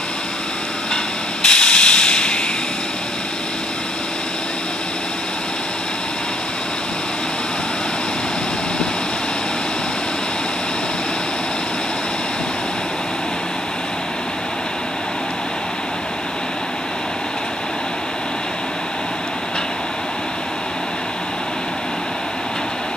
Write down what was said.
(no speech)